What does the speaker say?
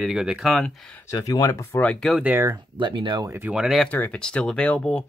To go to the con. So if you want it before I go there, let me know. If you want it after, if it's still available.